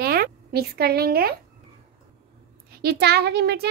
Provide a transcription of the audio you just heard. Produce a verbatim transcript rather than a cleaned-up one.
हैं, मिक्स कर लेंगे। ये चार हरी मिर्चें।